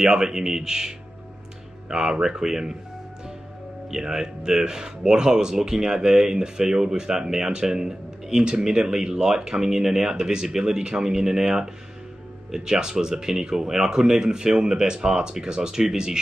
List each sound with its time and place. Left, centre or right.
0.0 s speech: centre
3.9 s speech: centre